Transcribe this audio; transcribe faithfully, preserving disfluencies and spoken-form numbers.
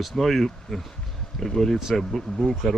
Весною, як говориться, бу- був хороший.